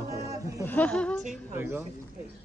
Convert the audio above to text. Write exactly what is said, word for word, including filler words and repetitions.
There you go.